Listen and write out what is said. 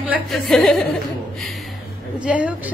যাই হোক।